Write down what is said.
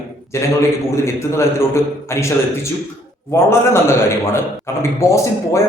ജനങ്ങളിലേക്ക് കൂടുതൽ എത്തുന്ന തരത്തിലോട്ട് അനീഷ് അത് എത്തിച്ചു. വളരെ നല്ല കാര്യമാണ്. കാരണം ബിഗ് ബോസിൽ പോയ